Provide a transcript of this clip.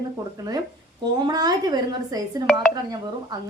കൊടുക്കുന്നത്. കോമൺ ആയിട്ട് വരുന്ന ഒരു സൈസിന് മാത്രമാണ് ഞാൻ വെറും.